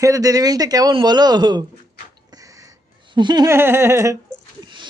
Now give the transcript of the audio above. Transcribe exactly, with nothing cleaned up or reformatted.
এটা ডেয়ারি মিল্কটা কেমন বলো?